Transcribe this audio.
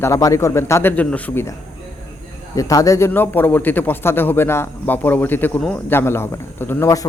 যারা বাড়ি করবেন তাদের জন্য সুবিধা, যে তাদের জন্য পরবর্তীতে পস্তাতে হবে না বা পরবর্তীতে কোনো ঝামেলা হবে না। তো ধন্যবাদ।